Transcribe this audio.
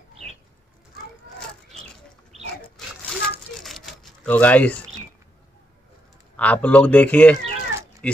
तो गाइस आप लोग देखिए।